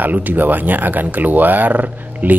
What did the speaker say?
Lalu di bawahnya akan keluar.